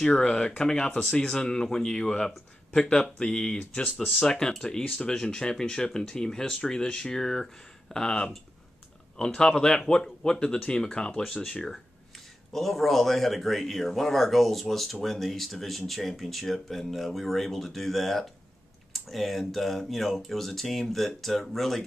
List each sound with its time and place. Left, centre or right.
0.1 s speech: centre